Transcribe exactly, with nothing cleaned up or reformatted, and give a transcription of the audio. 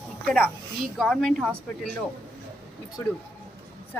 ఇక్కడ ఈ గవర్నమెంట్ హాస్పిటల్లో ఇప్పుడు.